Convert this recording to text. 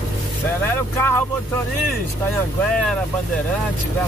Acelera o carro, motorista, Anhanguera, Bandeirante,